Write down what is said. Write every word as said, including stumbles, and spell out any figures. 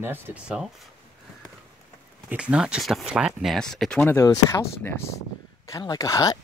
Nest itself, it's not just a flat nest, it's one of those house nests, kind of like a hut.